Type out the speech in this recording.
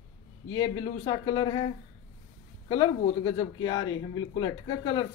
ये ब्लू सा कलर है, कलर बहुत गजब के आ रहे हैं, बिल्कुल हटका कलर।